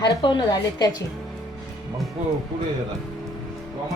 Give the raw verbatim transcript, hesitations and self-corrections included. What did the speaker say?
हरपवणं झाले त्याचे. मग कु- कुठे येतात?